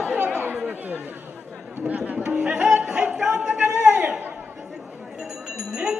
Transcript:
ಹೇ ದೈತ್ಯಾಂತಕನೇ, ನಿನ್ನ.